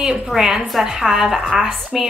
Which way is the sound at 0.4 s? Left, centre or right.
Centre.